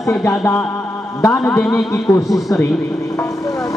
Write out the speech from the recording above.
से ज्यादा दान देने की कोशिश करें।